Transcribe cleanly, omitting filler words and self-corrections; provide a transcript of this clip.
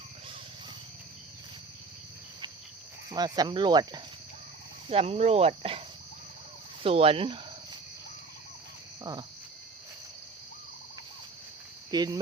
มาสำรวจ สวน กิน